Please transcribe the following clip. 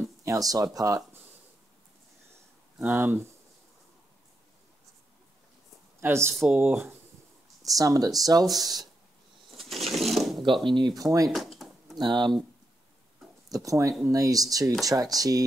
Outside part. As for Summit itself, I got my new point. The point in these two tracks here.